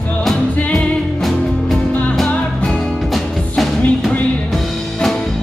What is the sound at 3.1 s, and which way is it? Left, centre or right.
Music, centre.